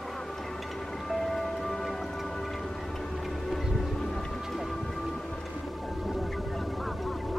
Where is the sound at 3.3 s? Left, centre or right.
Centre.